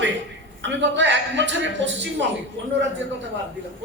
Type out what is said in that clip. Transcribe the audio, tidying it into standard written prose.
আমি গত এক বছরের পশ্চিমবঙ্গে, অন্য রাজ্যের কথা বাদ দিলাম।